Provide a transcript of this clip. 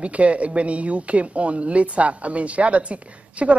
Abike Egbeniyi, who came on later. I mean, she got.